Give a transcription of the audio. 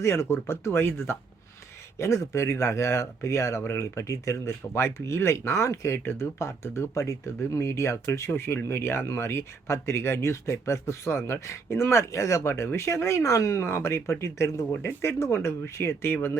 எனக்கு ஒரு 10 வயது தான். எனக்கு பெரிதாக பெரியார் அவர்களை பற்றி தெரிந்திருக்க வாய்ப்பு இல்லை. நான் கேட்டது, பார்த்தது, படித்தது, மீடியாக்கள், சோஷியல் மீடியா, அந்த மாதிரி பத்திரிகை, நியூஸ் பேப்பர், புஸ்தகங்கள், இந்த மாதிரி ஏகப்பட்ட விஷயங்களை நான் அவரை பற்றி தெரிந்து கொண்டேன். தெரிந்து கொண்ட விஷயத்தை வந்து